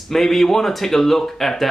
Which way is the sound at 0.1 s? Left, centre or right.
Centre.